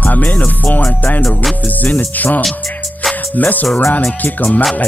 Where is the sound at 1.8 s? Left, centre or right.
Left.